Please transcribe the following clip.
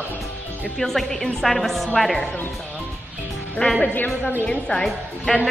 It feels like the inside of a sweater. So soft. There's pajamas on the inside. And